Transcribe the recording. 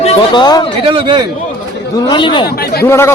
কত? এটা লইবেন? দুটো।